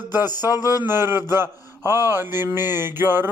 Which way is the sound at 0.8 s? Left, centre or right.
Right.